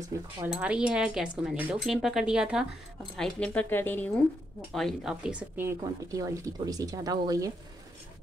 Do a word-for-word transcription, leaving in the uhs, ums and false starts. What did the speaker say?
इसमें खौल आ रही है। गैस को मैंने लो फ्लेम पर कर दिया था, अब हाई फ्लेम पर कर दे रही हूँ। ऑयल आप देख सकते हैं क्वांटिटी ऑयल की थोड़ी सी ज़्यादा हो गई है।